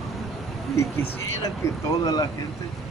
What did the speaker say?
Y quisiera que toda la gente